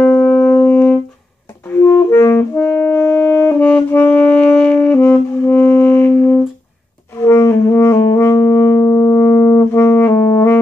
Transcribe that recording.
(no speech)